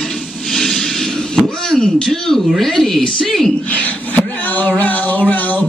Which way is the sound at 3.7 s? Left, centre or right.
Left.